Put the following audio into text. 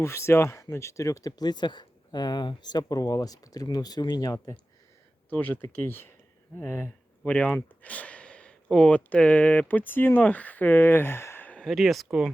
Вся на чотирьох теплицях вся порвалась, потрібно всю міняти. Тоже такий варіант. От, по цінах різко.